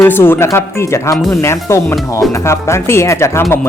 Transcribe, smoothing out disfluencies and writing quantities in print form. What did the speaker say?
คือสูตรนะครับตี้จะทำหื้อน้ำต้มมันหอมนะครับ บางตี้อาจจะทำบ่เหมื